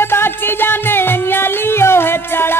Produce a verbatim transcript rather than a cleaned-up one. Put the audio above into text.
बाकी जाने अंगिया लियो है चढ़ा।